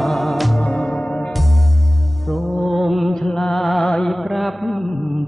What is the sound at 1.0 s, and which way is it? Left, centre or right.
Music, centre.